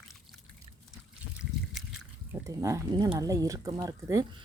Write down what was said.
பார்த்திங்களா, இன்னும் நல்லா இறுக்கமாக இருக்குது.